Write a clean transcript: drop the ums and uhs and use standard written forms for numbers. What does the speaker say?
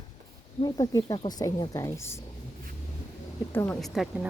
May pakita ko sa inyo, guys. Ito, mag-start na.